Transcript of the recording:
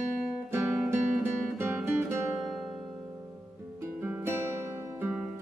(no speech)